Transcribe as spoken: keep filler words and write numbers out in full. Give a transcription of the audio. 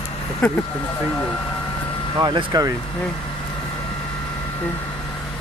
The police can see you. All right, let's go in. Yeah. Yeah.